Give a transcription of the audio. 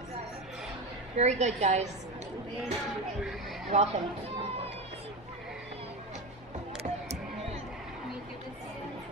Very good, guys. Welcome.